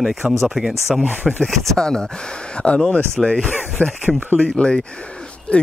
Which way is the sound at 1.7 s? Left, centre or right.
Centre.